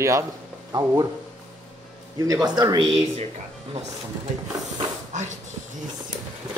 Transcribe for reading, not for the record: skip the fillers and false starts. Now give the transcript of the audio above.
Aliado. A ouro. E o negócio da Razer, cara. Nossa, mano. Ai, que delícia.